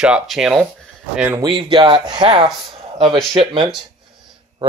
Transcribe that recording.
Shop channel, and we've got half of a shipment.